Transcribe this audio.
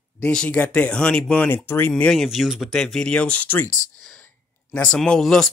Then she got that Honey Bun and 3 million views with that video Streets. Now some more Lust.